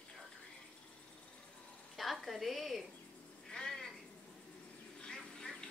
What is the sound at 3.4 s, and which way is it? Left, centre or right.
Frog, centre.